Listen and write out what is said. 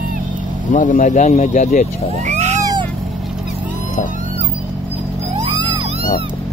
हमारे मैदान में ज़्यादा अच्छा रहा। हाँ।